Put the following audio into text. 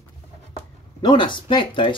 Non aspetta, è